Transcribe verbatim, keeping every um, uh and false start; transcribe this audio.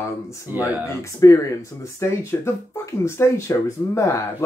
And like the Yeah. experience and the stage show. The fucking stage show was mad.